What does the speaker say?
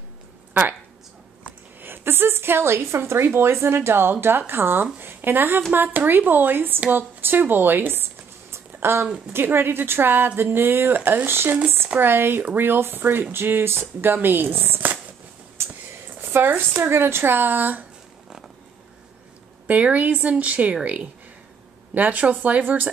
All right. This is Kelly from 3boysandaDog.com, and I have my three boys, well, two boys, getting ready to try the new Ocean Spray Real Fruit Juice Gummies. First, they're going to try berries and cherry. Natural flavors.